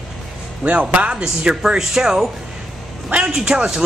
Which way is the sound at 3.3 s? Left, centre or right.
Right.